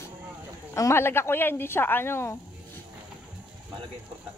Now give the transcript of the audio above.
Ang mahalaga, kuya, hindi siya ano. Mahalaga importante.